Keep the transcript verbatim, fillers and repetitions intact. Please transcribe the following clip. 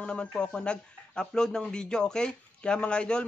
Naman po ako nag-upload ng video, okay? Kaya mga idol,